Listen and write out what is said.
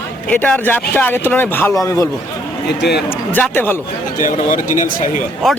এটার জাতটা আগের তুলনায় ভালো আমি বলবো, এটা জাতে ভালো। এটা একটা অরিজিনাল শাহিওয়াল।